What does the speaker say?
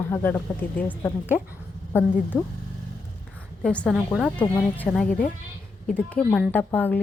ಮಹಾಗಣಪತಿ ದೇವಸ್ಥಾನಕ್ಕೆ ಬಂದಿದ್ದು. ದೇವಸ್ಥಾನ ಕೂಡ ತುಂಬಾ ಚೆನ್ನಾಗಿದೆ. ಇದಕ್ಕೆ ಮಂಟಪ ಆಗಲಿ.